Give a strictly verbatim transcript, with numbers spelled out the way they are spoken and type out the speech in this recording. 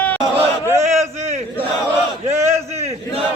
JAC, JAC.